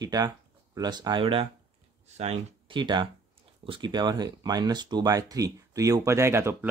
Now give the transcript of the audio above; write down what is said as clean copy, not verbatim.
Theta plus iota sine theta उसकी power है -2/3, तो ये ऊपर जाएगा तो।